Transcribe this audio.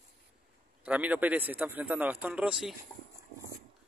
Ramiro Pérez se está enfrentando a Gastón Rossi.